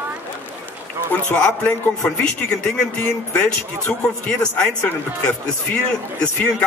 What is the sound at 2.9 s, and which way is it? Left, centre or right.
A man's voice, centre.